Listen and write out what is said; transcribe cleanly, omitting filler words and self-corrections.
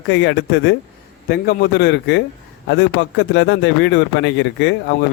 அடுத்தது தெங்கம்புதூர் இருக்குது. அது பக்கத்தில் தான் இந்த வீடு விற்பனைக்கு இருக்குது. அவங்க.